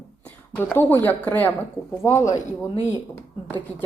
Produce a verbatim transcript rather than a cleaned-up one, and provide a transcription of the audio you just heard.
До того я креми купувала, і вони, ну, такі.